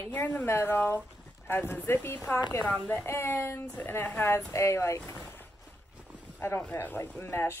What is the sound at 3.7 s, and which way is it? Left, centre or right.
Speech, left.